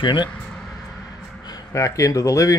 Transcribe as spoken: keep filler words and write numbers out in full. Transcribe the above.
Unit. Back into the living